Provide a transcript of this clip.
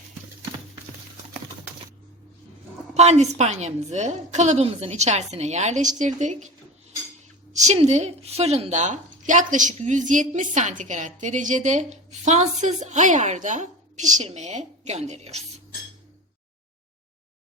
Pandispanyamızı kalıbımızın içerisine yerleştirdik. Şimdi fırında yaklaşık 170 santigrat derecede fansız ayarda pişirmeye gönderiyoruz.